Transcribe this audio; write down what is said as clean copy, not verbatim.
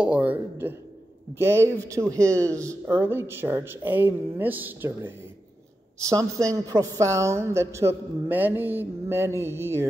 Lord gave to his early church a mystery, something profound that took many, many years.